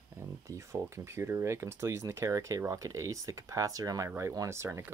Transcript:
And the full computer rig. I'm still using the KRK Rokit 8s. The capacitor on my right one is starting to